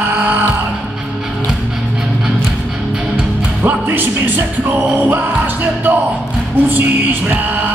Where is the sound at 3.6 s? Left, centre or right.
Right.